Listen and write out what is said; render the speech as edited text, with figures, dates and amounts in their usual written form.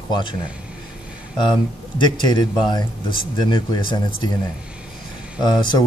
quaternary, dictated by the nucleus and its DNA. So